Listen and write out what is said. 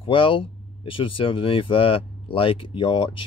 Well, it should say underneath there, like your